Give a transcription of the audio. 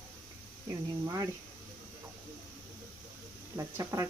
ಇವನು ಹಿಂಗೆ ಮಾಡಿ ಲಚ್ಚ ಪರಾಠ.